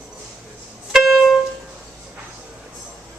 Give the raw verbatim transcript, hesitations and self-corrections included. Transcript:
(no speech)